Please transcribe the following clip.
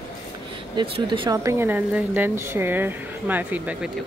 Let's do the shopping and then share my feedback with you.